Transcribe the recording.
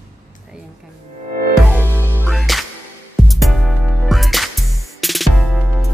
Ayan kami.